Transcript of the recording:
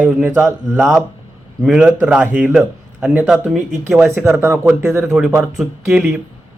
योजनेचा लाभ मिळत राहील. अन्यथा तुम्ही eKYC करताना कोणती जरी थोडीफार चूक केली.